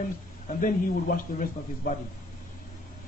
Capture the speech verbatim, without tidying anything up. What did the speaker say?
And then he would wash the rest of his body.